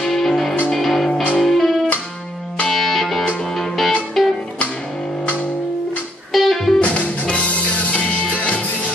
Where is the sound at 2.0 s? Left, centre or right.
Left.